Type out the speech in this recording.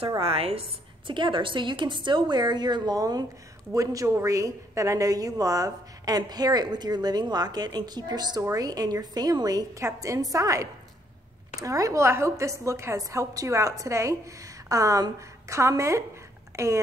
Accessorize together. So you can still wear your long wooden jewelry that I know you love and pair it with your living locket and keep your story and your family kept inside. All right, well, I hope this look has helped you out today. Comment and